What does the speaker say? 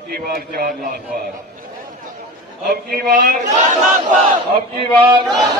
की बार 4 लाख पार, अब की बार, अब की बार।